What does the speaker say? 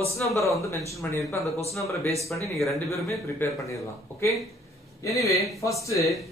Question நம்பரை வந்து mention பண்ணியிருப்பேன். அந்த கொஸ்டின் நம்பரை பேஸ் பண்ணி நீங்க ரெண்டு பேருமே ப்ரிப்பேர் பண்ணிடலாம். Okay, anyway first.